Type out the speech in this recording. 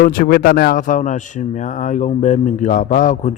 ချစ်ပရိသတ်နဲ့ အားကစားဝါသနာရှင်များအားလုံးပဲ မင်္ဂလာပါ။ ခု